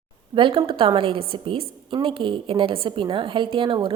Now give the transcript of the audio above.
Welcome to Thamarai recipes. இன்றைக்கி என்ன ரெசிபினா ஹெல்த்தியான ஒரு